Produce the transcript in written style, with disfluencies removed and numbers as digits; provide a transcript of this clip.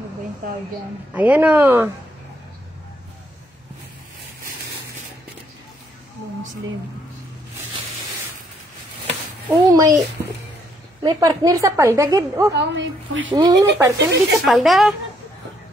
Ano ba yung tawag dyan? Ayan o. Long sleeve. Oh, may partner sa palda gid. Oh. Oh, may May partner gid sa palda.